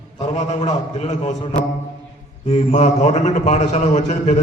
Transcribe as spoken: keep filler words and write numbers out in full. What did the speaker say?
తర్వాత కూడా పిల్లలకు అవసరం. ఈ మా గవర్నమెంట్ పాఠశాలకు వచ్చేది పేద.